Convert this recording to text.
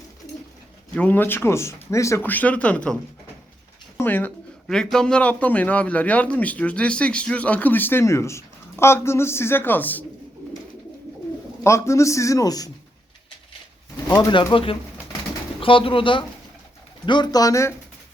Yolun açık olsun. Neyse, kuşları tanıtalım. Atlamayın. Reklamları atlamayın abiler. Yardım istiyoruz, destek istiyoruz, akıl istemiyoruz. Aklınız size kalsın. Aklınız sizin olsun. Abiler bakın. Kadroda 4 tane.